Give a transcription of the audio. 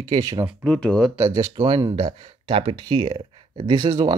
Of Bluetooth, just go and tap it here. This is the one.